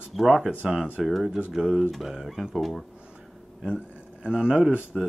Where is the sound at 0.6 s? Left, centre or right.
Centre.